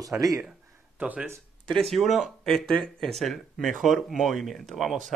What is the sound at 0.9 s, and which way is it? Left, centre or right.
Speech, right.